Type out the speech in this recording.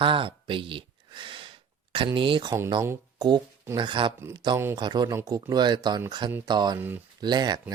5 ปี คันนี้ของน้องกุ๊กนะครับ ต้องขอโทษน้องกุ๊กด้วยตอนขั้นตอนแรก